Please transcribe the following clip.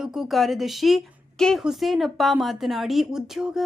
ತಾಲೂಕು ಕಾರ್ಯದರ್ಶಿ ಕೆ ಹುಸೇನಪ್ಪ ಮಾತನಾಡಿ, ಉದ್ಯೋಗ.